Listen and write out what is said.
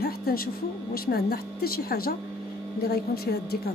حتى نشوفوا واش ما عندنا حتى شي حاجة اللي غيكون فيها ال décalage.